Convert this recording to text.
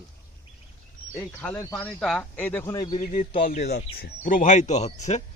এই খালের পানিটা এই দেখুন এই ব্রিজের তল দিয়ে যাচ্ছে, প্রবাহিত হচ্ছে।